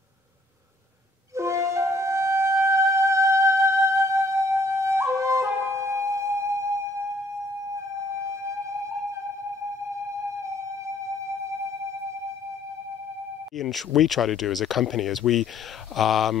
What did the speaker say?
And we try to do as a company is we